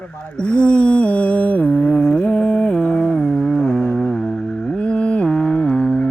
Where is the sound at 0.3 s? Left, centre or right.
Left.